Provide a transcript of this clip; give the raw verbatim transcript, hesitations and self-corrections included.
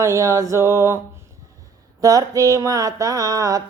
જો. ધરતી માતા.